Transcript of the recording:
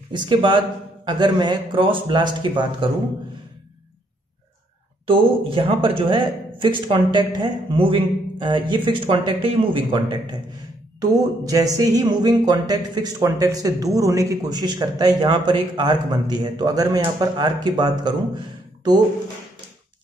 इसके बाद अगर मैं क्रॉस ब्लास्ट की बात करूं तो यहां पर जो है फिक्स्ड कॉन्टैक्ट है, मूविंग, ये फिक्स्ड कॉन्टैक्ट है, ये मूविंग कॉन्टैक्ट है। तो जैसे ही moving contact fixed contact से दूर होने की कोशिश करता है, यहां पर एक आर्क बनती है। तो अगर मैं यहां पर आर्क की बात करूं तो